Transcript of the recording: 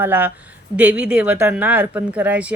मला देवी देवतांना अर्पण करायची.